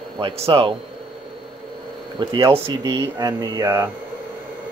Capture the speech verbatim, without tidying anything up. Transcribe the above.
like so, with the L C D and the uh,